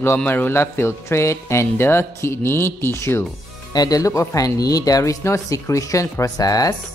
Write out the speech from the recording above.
Glomerular filtrate and the kidney tissue. At the loop of Henle, there is no secretion process.